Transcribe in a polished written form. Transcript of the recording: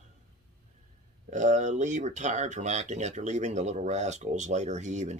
Lee retired from acting after leaving the Little Rascals. Later, he even